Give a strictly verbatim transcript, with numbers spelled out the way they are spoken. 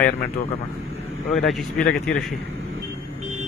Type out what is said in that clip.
انوایرنمنټ وکړم. دا جی سی بي لږه تېره شي.